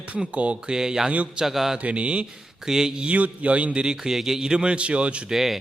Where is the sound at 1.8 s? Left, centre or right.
Right.